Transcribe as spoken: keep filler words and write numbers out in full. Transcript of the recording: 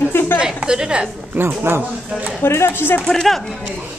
Okay, put it up. No, no. Put it up. She said put it up.